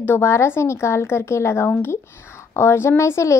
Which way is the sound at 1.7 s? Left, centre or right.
Left.